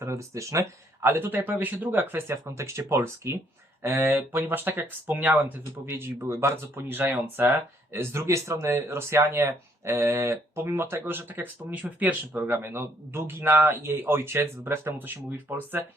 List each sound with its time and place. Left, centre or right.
0.0 s speech: right
7.9 s speech: right